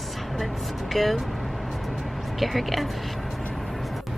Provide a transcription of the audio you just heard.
Let's go get her gift.